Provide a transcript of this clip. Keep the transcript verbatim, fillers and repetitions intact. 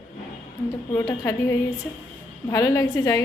এটা পুরোটা খালি হয়ে গেছে। ভালো লাগছে জায়গা।